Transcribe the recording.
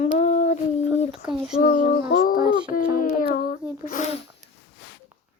Тут, конечно же, наш перший трампочок, який дуже